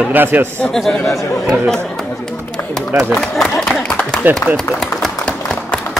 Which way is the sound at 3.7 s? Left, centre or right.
Centre.